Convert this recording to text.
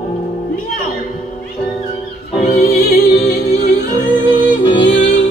Meow.